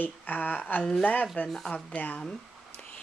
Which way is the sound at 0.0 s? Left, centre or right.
Left.